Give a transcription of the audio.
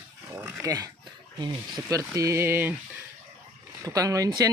Oke, ini seperti tukang lonceng.